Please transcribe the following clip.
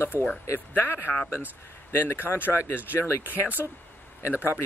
The 4. If that happens, then the contract is generally canceled and the property